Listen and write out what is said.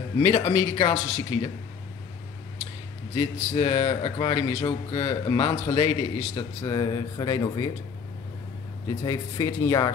Midden-Amerikaanse cichlide. Dit aquarium is ook een maand geleden is dat gerenoveerd. Dit heeft 14 jaar